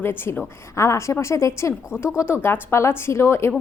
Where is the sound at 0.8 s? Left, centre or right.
Left.